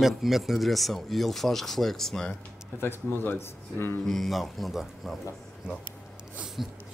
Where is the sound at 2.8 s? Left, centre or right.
Left.